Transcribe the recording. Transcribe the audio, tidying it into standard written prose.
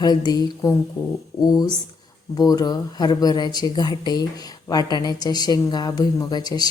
हळदी कुंकू, ऊस, बोरं, हरभऱ्याचे घाटे, वाटाण्याच्या शेंगा, भुईमुगाच्या.